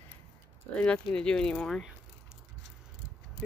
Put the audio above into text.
Really nothing to do anymore.